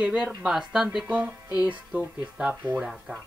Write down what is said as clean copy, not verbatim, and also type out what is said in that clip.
Que ver bastante con esto que está por acá.